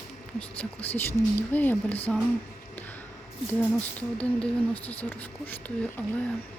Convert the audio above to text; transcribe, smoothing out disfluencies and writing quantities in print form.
Ось це класичний Нівея бальзам. 91,90 зараз коштує, але.